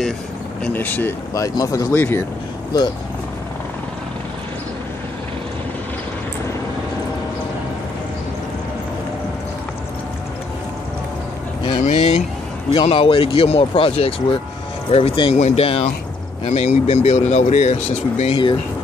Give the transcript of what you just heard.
In this shit. Like, motherfuckers live here. Look. You know what I mean? We on our way to Gilmor Projects where everything went down. I mean, we've been building over there since we've been here.